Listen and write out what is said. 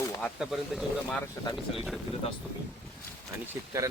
हो, आतापर्यंत जेवढं महाराष्ट्रात आम्ही सगळीकडे फिरत असतो मी आणि शेतकऱ्यांना.